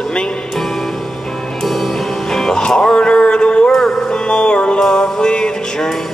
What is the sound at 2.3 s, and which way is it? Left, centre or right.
Music, centre.